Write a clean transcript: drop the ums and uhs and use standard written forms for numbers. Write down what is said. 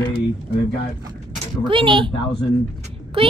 They've got over Queenie. 200,000.